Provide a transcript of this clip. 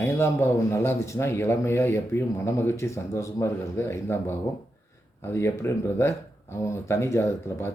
ஐந்தாம் பாவம் நல்லா இருந்துச்சுன்னா இளமையாக எப்பயும் மனமகிழ்ச்சி சந்தோஷமாக இருக்கிறது ஐந்தாம் பாவம். அது எப்படின்றத அவங்க தனி ஜாதகத்தில் பார்த்து.